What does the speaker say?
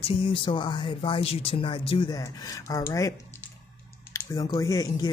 To you, so I advise you to not do that. All right, we're gonna go ahead and get